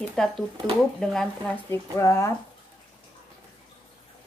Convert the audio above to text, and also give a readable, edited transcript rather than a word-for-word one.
Kita tutup dengan plastic wrap.